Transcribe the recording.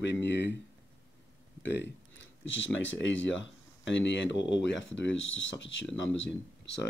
Be mu B. This just makes it easier, and in the end all we have to do is just substitute the numbers in. So.